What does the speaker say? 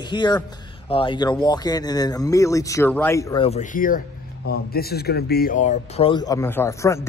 Here, you're gonna walk in, and then immediately to your right, right over here, this is gonna be our front.